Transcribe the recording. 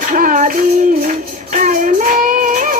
Madini.